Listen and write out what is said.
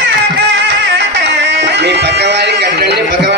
మీ పక్క వారికి కట్టండి, పక్క.